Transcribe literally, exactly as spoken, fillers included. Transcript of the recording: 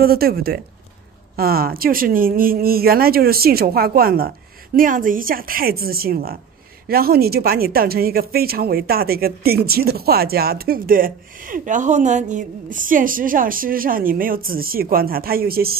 说的对不对？啊，就是你你你原来就是信手画惯了，那样子一下太自信了，然后你就把你当成一个非常伟大的一个顶级的画家，对不对？然后呢，你现实上、事实上你没有仔细观察，他有些细。